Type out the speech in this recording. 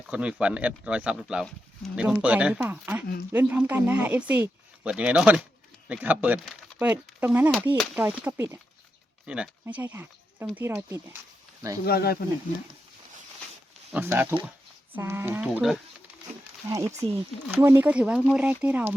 คนมีฝันแอดรอยซับหรือเปล่านี่ ตรง ผมเปิดนะ ใจหรือเปล่าอ่ะลุ้นพร้อมกันนะคะ FC เปิดยังไงเนาะนี่ไม่กล้าเปิด เปิดตรงนั้นแหละค่ะพี่รอยที่เขาปิดอะ นี่นะ ไม่ใช่ค่ะ ตรงที่รอยปิดอะ ไหน รอยผนึกนะ อ๋อสาธุ สา ถูกนะ นะคะ FC งวดนี้ก็ถือว่างวดแรกที่เรา